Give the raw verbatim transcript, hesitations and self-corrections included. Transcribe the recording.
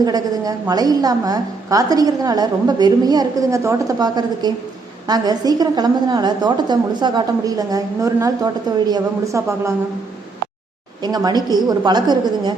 கிடக்குதுங்க. மழை இல்லாமல் காத்தடிக்கிறதுனால ரொம்ப வெறுமையாக இருக்குதுங்க தோட்டத்தை பார்க்கறதுக்கே. நாங்கள் சீக்கிரம் கிளம்புறதுனால தோட்டத்தை முழுசாக காட்ட முடியலங்க. இன்னொரு நாள் தோட்டத்தை வீடியோவை முழுசாக பார்க்கலாங்க. எங்கள் மணிக்கு ஒரு பழக்கம் இருக்குதுங்க.